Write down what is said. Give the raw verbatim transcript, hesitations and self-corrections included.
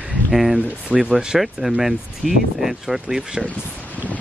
And sleeveless shirts and men's tees and short sleeve shirts.